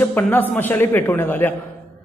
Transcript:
50 मशाली पेटवण्यात आल्या.